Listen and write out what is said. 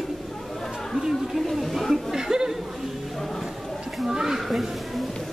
Die Kamera liebt mich.